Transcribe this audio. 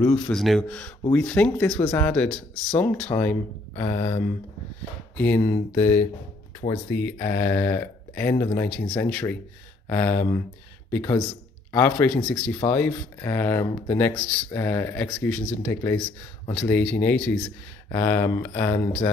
Roof is new. But we think this was added sometime towards the end of the 19th century, because after 1865, the next executions didn't take place until the 1880s, and